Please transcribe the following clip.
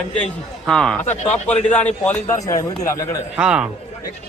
85. असा टॉप क्वालिटीचा आणि पॉलिशदार शेळ्या मिळतील आपल्याकडे.